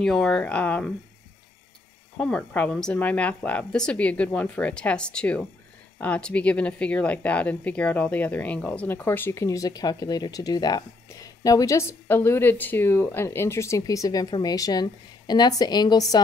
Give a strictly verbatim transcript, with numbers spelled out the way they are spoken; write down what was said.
Your um, homework problems in MyMathLab. This would be a good one for a test too, uh, to be given a figure like that and figure out all the other angles. And of course you can use a calculator to do that. Now we just alluded to an interesting piece of information, and that's the angle sum.